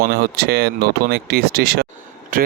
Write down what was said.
মনে হচ্ছে নতুন একটি স্টেশন।